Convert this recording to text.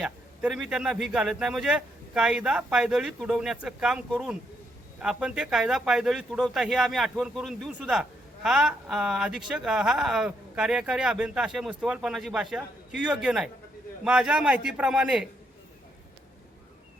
तर मी त्यांना भीक घालत नाही. म्हणजे कायदा पायदळी तुडवण्याचं काम करून आपण ते कायदा पायदळी तुडवता हे आम्ही आठवण करून देऊन सुद्धा हा अधीक्षक, हा कार्यकारी अभियंता अशा मस्तवालपणाची भाषा ही योग्य नाही. माझ्या माहितीप्रमाणे.